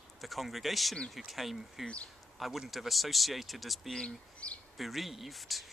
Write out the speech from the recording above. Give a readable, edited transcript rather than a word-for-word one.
The congregation who came, who I wouldn't have associated as being bereaved,